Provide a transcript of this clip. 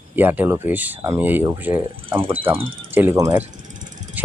Airtel office, আমি এই অফিসে কাম করতাম টেলিকমের।